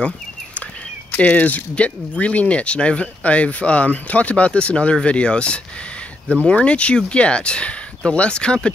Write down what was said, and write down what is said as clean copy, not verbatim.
Is get really niche, and I've talked about this in other videos. The more niche you get, the less competition.